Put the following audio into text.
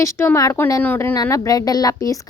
ಇಷ್ಟು ಮಾಡ್ಕೊಂಡೆ ನೋಡ್ರಿ ನಾನು. ಬ್ರೆಡ್ ಎಲ್ಲ ಪೀಸ್.